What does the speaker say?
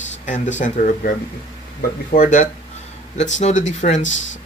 and the center of gravity. But before that, let's know the difference.